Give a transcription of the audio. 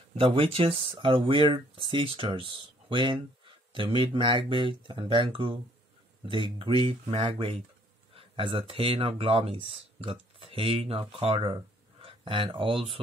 The witches are weird sisters. When they meet Macbeth and Banquo, they greet Macbeth as the Thane of Glamis, the Thane of Cawdor, and also